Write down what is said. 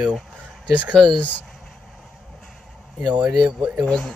Just because, you know, it wasn't.